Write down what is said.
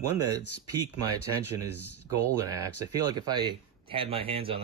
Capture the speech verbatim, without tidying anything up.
One that's piqued my attention is Golden Axe. I feel like if I had my hands on